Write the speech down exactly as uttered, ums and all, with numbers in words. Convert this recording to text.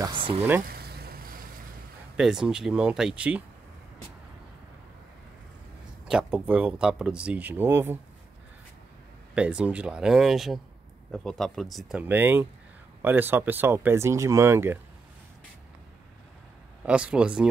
Gracinha, né? Pezinho de limão Tahiti. Daqui a pouco vai voltar a produzir de novo. Pezinho de laranja. Vai voltar a produzir também. Olha só, pessoal, pezinho de manga. As florzinhas.